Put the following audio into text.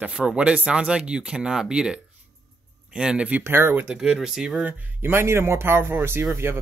That for what it sounds like, you cannot beat it. And if you pair it with a good receiver, you might need a more powerful receiver if you have a